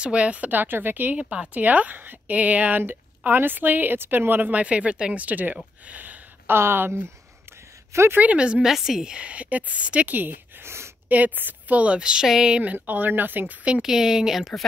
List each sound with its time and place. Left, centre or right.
0.0 s speech: right
1.1 s speech: right
2.8 s speech: right
5.2 s speech: right
6.4 s speech: right
8.2 s a woman's voice: right
8.6 s a woman's voice: centre; by 10.3 s right
10.6 s speech: right
11.1 s a woman's voice: right
12.7 s speech: right
13.8 s speech: centre